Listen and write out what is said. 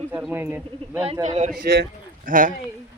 4 महिने, 2-4 वर्षे. हा.